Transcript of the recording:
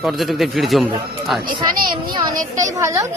পর্যটকদের ভিড় জমবে। এখানে এমনি অনেকটাই ভালো।